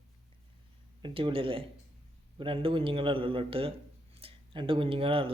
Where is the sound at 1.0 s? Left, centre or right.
Right.